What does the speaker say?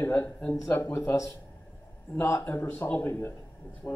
That ends up with us not ever solving it. It's one